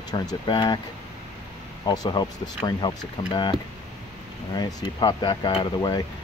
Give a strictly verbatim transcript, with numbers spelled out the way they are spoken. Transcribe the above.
Turns it back. Also helps, the spring helps it come back. All right, so you pop that guy out of the way.